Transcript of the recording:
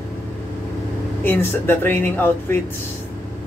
In the training outfits.